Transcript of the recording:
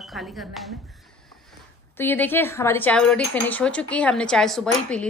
खाली करना है हमें। तो ये देखिए हमारी चाय ऑलरेडी फिनिश हो चुकी है, हमने चाय सुबह ही पी ली।